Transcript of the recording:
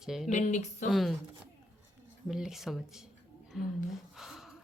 멜릭서? 응. 멜릭서 맞지? 응.